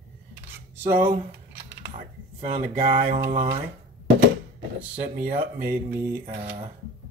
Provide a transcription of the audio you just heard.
So I found a guy online that set me up, made me